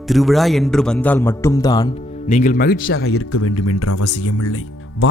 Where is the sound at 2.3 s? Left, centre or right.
Left.